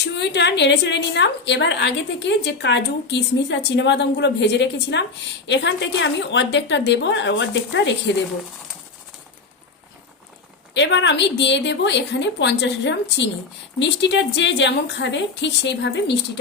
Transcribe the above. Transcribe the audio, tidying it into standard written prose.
সিমুইটা নেড়ে চেড়ে নিলাম। এবার আগে থেকে যে কাজু, কিশমিশ আর চিনেবাদামগুলো ভেজে রেখেছিলাম, এখান থেকে আমি অর্ধেকটা দেবো আর অর্ধেকটা রেখে দেব। এবার আমি দিয়ে দেব এখানে 50 গ্রাম চিনি। মিষ্টিটা যে যেমন খাবে ঠিক সেইভাবে মিষ্টিটা।